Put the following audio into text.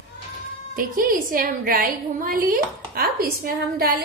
देखिए इसे हम ड्राई घुमा लिए। अब इसमें हम डालें।